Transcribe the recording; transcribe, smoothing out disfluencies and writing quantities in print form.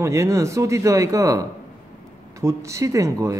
얘는 so did I가 도치된 거예요.